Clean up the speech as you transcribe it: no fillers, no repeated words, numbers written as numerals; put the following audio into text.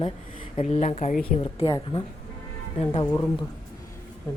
എല്ലാം കഴുകി വൃത്തിയാക്കണം. വേണ്ട ഉറുമ്പ്.